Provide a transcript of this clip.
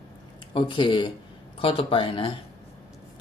โอเค ข้อต่อไปนะ